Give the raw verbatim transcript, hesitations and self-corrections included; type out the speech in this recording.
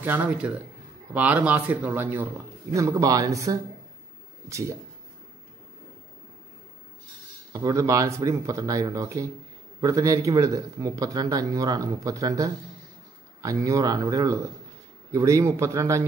ാണ് വിറ്റത്. അപ്പോൾ ആറ് മാസം ഇരുന്നുള്ളൂ അഞ്ഞൂറ് രൂപ. ഇനി നമുക്ക് ബാലൻസ് ചെയ്യാം. അപ്പോൾ ഇവിടുത്തെ ബാലൻസ് പടി മുപ്പത്തിരണ്ടായിരം ഉണ്ട്. ഓക്കെ, ഇവിടെ തന്നെ ആയിരിക്കും വലുത്. മുപ്പത്തിരണ്ട് അഞ്ഞൂറാണ്, മുപ്പത്തിരണ്ട് അഞ്ഞൂറാണ് ഇവിടെ ഉള്ളത്. ഇവിടെയും മുപ്പത്തിരണ്ട് അഞ്ഞൂറ്.